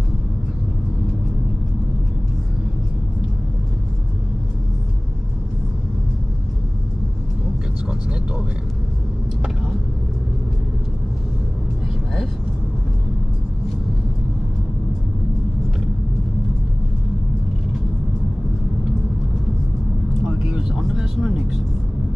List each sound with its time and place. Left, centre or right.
7.9 s vehicle: centre
20.2 s vehicle: centre